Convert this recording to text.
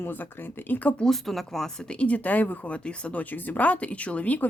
закрити, і капусту наквасити, і дітей виховати, і в садочок зібрати, і чоловікові.